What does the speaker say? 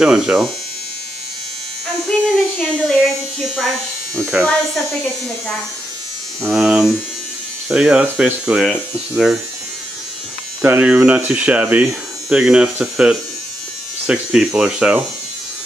Doing, Jill? I'm cleaning the chandelier with a toothbrush. Okay. A lot of stuff that gets in the cracks. So yeah, that's basically it. This is their dining room, not too shabby. Big enough to fit 6 people or so.